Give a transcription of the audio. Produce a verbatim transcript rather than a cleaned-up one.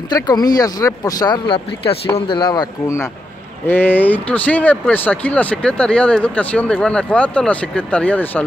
Entre comillas, reposar la aplicación de la vacuna. Eh, inclusive, pues aquí la Secretaría de Educación de Guanajuato, la Secretaría de Salud.